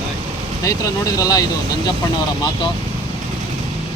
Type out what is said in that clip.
ಸ್ನೇಹಿತರು, ನೋಡಿದ್ರಲ್ಲ, ಇದು ನಂಜಪ್ಪಣ್ಣವರ ಮಾತು.